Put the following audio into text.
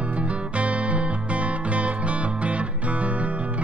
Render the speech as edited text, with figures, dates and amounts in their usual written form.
(no speech)